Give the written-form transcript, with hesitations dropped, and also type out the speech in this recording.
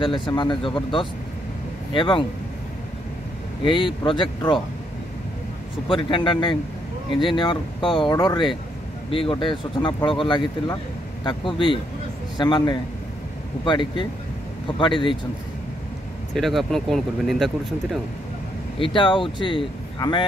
ଦେଲେ ସେମାନେ ଜବରଦସ୍ତ। ଏବଂ ଏଇ ପ୍ରୋଜେକ୍ଟର ସୁପରିଟେଣ୍ଡେଣ୍ଟ ଇଞ୍ଜିନିୟରଙ୍କ ଅର୍ଡ଼ରରେ ବି ଗୋଟେ ସୂଚନା ଫଳକ ଲାଗିଥିଲା, ତାକୁ ବି ସେମାନେ ଉପାଡ଼ିକି ଫୋପାଡ଼ି ଦେଇଛନ୍ତି। ସେଇଟାକୁ ଆପଣ କ'ଣ କରିବେ, ନିନ୍ଦା କରୁଛନ୍ତି ନା? ଏଇଟା ହେଉଛି ଆମେ।